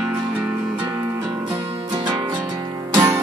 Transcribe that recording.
(no speech)